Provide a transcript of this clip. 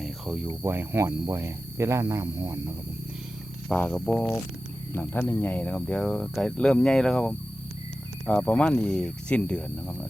ให้เขาอยู่บ่ให้ฮ้อนบ่ให้เวลาน้ำฮ้อนนะครับผม ปลาก็บ่นั่นทันได้ใหญ่นะครับ เดี๋ยวใกล้เริ่มใหญ่แล้วครับผม ประมาณอีกสิ้นเดือนนะครับ